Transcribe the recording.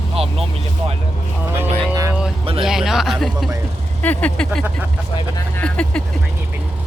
หอมนมมีเรียบร้อยเลยครับ โอ้ สมัยเป็นนางงาม ย มันไหน ใหญ่เนาะ พานมมาใหม่ สวยเป็นนางงามสมัยนี้เป็น